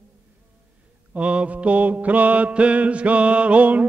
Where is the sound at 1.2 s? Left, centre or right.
Right.